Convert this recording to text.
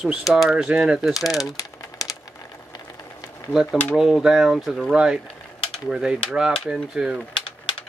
Some stars in at this end. Let them roll down to the right where they drop into.